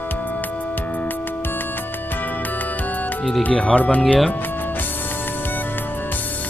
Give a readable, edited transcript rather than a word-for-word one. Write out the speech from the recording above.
ये देखिए हार बन गया।